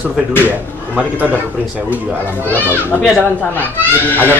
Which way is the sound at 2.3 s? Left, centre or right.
Left.